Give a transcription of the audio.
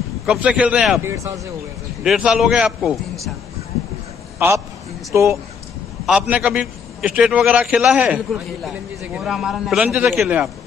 कब से खेल रहे हैं आप? 1.5 साल से हो गया सर। 1.5 साल हो गए आपको? 3 साल। आप तो आपने कभी स्टेट वगैरह खेला है? बिल्कुल खेला है। और हमारा पिलंजी से खेले हैं आप?